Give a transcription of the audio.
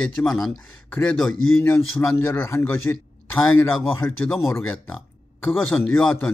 했지만은 그래도 2년 순환제를 한 것이 다행이라고 할지도 모르겠다. 그것은 이와 같은.